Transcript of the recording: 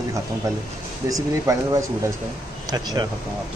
दिखाता हूँ पहले। Basically pattern wise suit है इसका। अच्छा। दिखाता हूँ आपको।